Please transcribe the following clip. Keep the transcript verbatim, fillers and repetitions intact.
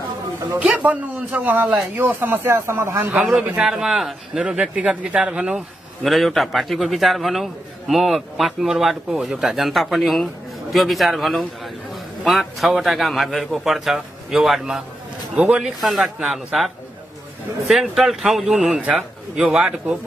के भन्नुहुन्छ उहाँलाई यो समस्या समाधान? हाम्रो विचारमा, मेरो व्यक्तिगत विचार भनौँ, मेरो एउटा पार्टीको विचार भनौँ, म पाँच नम्बर वार्डको एउटा जनता पनि हुँ, त्यो विचार भनौँ, पाँच छवटा गाम हामीहरूको पर्छ यो वार्डमा। भौगोलिक संरचना अनुसार सेन्ट्रल ठाउँ जुन हुन्छ यो वार्डको।